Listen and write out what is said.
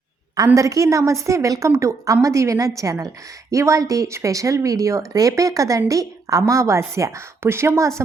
అందరికీ నమస్తే, welcome to Amma Deevena channel. ఇవాల్టి స్పెషల్ వీడియో రేపే కదండి అమావాస్య, పుష్యమాసం.